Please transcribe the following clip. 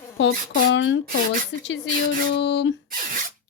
Popcorn kovası çiziyorum.